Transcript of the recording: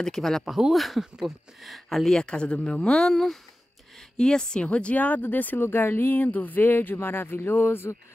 Que vai lá pra rua. Ali é a casa do meu mano. E assim, rodeado desse lugar lindo, verde, maravilhoso.